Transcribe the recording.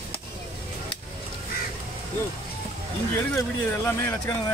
இங்கே எடுக்கிற வீடியோ எல்லாமே லட்சக்கணக்கில்.